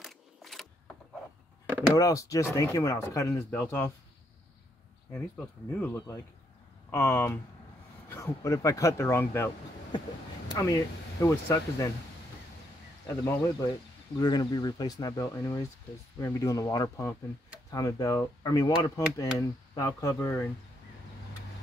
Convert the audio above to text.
You know what I was just thinking when I was cutting this belt off? Man, these belts were new, it looked like. What if I cut the wrong belt? I mean, it would suck because then at the moment, but we were going to be replacing that belt anyways because we're going to be doing the water pump and timing belt. I mean, water pump and valve cover and